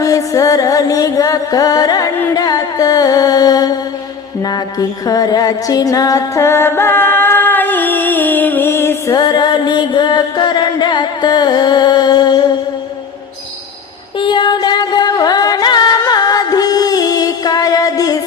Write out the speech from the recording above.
विसरली ग करंड्यात. नाकी खऱ्याची नथ बाई विसरली ग करंड्यात. एवढ्या गव्हाणामधी काय?